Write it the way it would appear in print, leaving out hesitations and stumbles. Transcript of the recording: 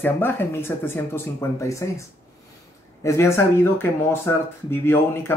Bach en 1756. Es bien sabido que Mozart vivió únicamente